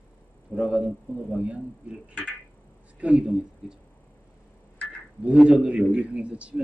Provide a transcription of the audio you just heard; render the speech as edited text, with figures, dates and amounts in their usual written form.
돌아가는 코너 방향 이렇게 수평 이동해서, 그죠? 무회전으로 여기를 향해서 치면.